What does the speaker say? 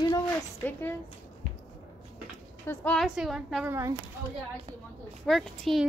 You know where a stick is? Oh, I see one. Never mind. Oh yeah, I see one too. Work team.